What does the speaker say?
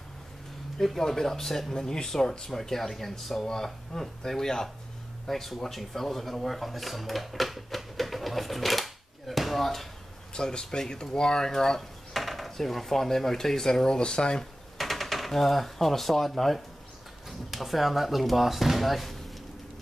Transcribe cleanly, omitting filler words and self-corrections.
It got a bit upset, and then you saw it smoke out again, so there we are. Thanks for watching, fellas. I've got to work on this some more. I'll have to get it right, so to speak, get the wiring right. See if I can find MOTs that are all the same. On a side note, I found that little bastard today.